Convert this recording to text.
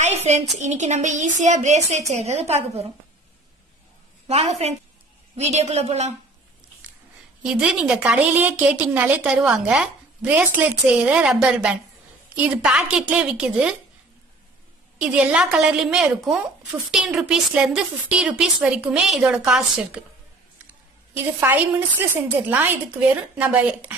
Hi friends, இன்னைக்கு நம்ம ஈஸியாக பிரேஸ்லெட் செய்யறது பார்க்க போகிறோம். வாங்க ஃப்ரெண்ட்ஸ், வீடியோக்குள்ளே போகலாம். இது நீங்கள் கடையிலேயே கேட்டிங்கனாலே தருவாங்க. பிரேஸ்லெட் செய்கிற ரப்பர் பேண்ட் இது பேக்கெட்லேயே விற்கிது. இது எல்லா கலர்லையுமே இருக்கும். 15 ருபீஸ்லேருந்து 50 ருபீஸ் வரைக்குமே இதோட காஸ்ட் இருக்கு. இது 5 மினிட்ஸ்ல செஞ்சிடலாம். இதுக்கு வெறும் நம்ம